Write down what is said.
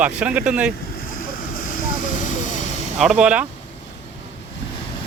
ഭക്ഷണം കിട്ടുന്നത് അവിടെ പോലാ.